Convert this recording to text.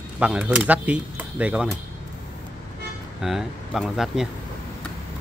Bằng này hơi rắt tí. Đây các bác này. Đấy, bằng nó rắt nhé.